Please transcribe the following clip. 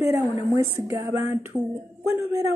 Beerawo ne mwesiga abantu, gwe nobeera.